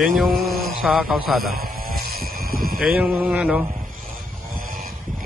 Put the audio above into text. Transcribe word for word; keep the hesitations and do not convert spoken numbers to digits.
Yan yung sa kalsada. Yan yung ano,